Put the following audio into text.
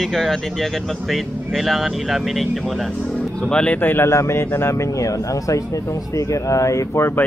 Sticker at hindi agad mag-fade, kailangan i-laminate nyo muna. So bale ito, ilalaminate na namin ngayon. Ang size nitong sticker ay 4 by